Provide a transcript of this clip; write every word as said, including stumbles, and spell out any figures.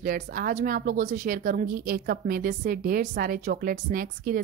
आज मैं आप लोगों से शेयर करूंगी एक कप मैदे से ढेर सारे चॉकलेट स्नैक्स की।